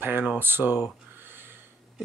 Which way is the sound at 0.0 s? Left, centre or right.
Right.